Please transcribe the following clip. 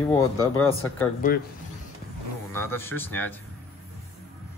Него добраться как бы, ну, надо все снять.